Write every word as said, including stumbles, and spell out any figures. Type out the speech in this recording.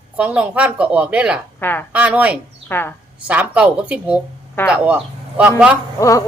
ของน้องพันก็ออกได้ล่ะ ค่ะ ห้าน้อย ค่ะ สามเก้ากับสิบหก ค่ะ ก็ออก ออกบ่ ออก.